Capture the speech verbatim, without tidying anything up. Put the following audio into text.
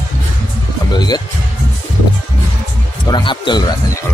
Sambal dikit. Kurang afdol rasanya kalau.